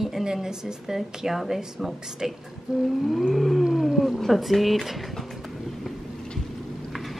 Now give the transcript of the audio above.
And then this is the Kiawe smoked steak. Ooh, let's eat.